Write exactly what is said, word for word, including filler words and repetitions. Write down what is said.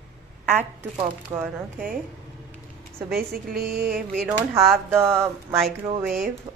Add to popcorn, okay? So basically we don't have the microwave.